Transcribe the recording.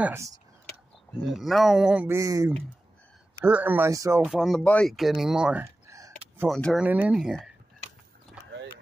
Now I won't be hurting myself on the bike anymore. Turning in here. Right.